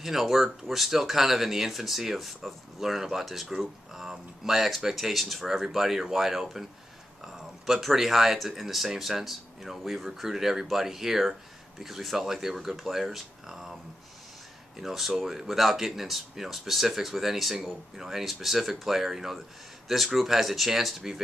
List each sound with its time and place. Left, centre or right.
0.0 s speech: centre
14.8 s speech: centre